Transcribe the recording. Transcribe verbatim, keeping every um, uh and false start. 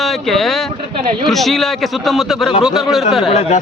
ಇಲಾಖೆ ಕೃಷಿ ಇಲಾಖೆ ಸುತ್ತಮುತ್ತ ಬರೀ ಬ್ರೋಕರ್ಗಳು ಇರ್ತಾರೆ.